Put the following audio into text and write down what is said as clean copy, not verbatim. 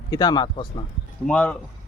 কিতা মাত কস না? তোমার।